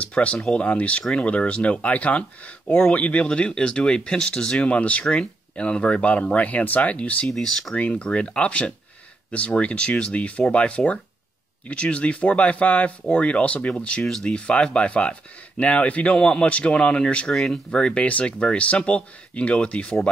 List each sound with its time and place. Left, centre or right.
0.0 s speech: left
5.0 s speech: centre
7.2 s speech: centre
7.7 s speech: left
17.3 s speech: centre
17.6 s speech: centre